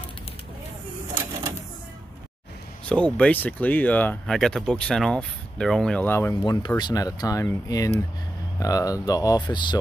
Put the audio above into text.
So basically, I got the book sent off. They're only allowing one person at a time in the office. So.